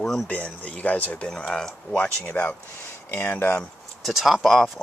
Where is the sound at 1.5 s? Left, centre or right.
Centre.